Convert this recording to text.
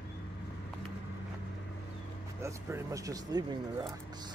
That's pretty much just leaving the rocks.